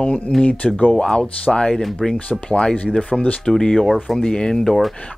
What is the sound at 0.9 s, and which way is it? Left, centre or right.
Speech, left.